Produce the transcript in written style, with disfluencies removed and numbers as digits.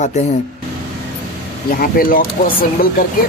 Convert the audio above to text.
आते हैं। यहाँ पे लॉक को असेंबल करके।